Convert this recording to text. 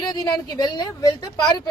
దినానికి వెళ్తే పారిపోయి.